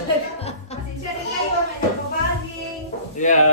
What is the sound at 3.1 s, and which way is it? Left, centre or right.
Speech, left.